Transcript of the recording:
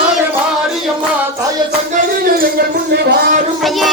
மாரியம்மா தாய சங்கரியே எங்கள் முன்னே வாரும்.